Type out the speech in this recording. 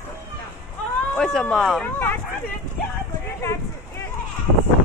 为什么？